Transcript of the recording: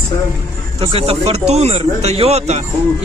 Только это Фортунер, Toyota.